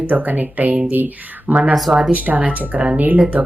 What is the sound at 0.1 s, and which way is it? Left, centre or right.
Speech, right.